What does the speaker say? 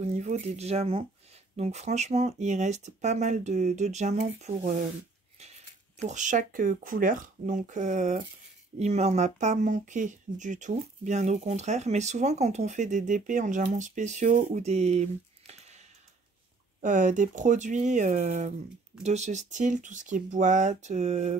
Au niveau des diamants, donc franchement, il reste pas mal de diamants pour chaque couleur. Donc il m'en a pas manqué du tout, bien au contraire. Mais souvent, quand on fait des DP en diamants spéciaux ou des produits de ce style, tout ce qui est boîte,